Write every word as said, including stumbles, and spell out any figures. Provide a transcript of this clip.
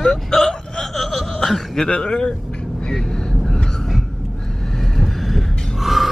Get it?